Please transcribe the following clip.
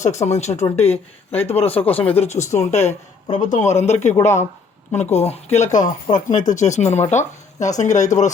సంబంధించినటువంటి రైతు భరోసా కోసం ఎదురు చూస్తూ ఉంటే ప్రభుత్వం వారందరికీ కూడా మనకు కీలక ప్రకటన అయితే చేసిందనమాట. యాసంగి రైతు భరోసా.